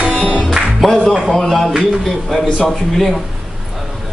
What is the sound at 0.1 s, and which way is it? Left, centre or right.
Speech, left.